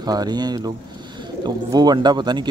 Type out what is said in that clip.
खा रही हैं ये लोग। तो वो अंडा पता नहीं।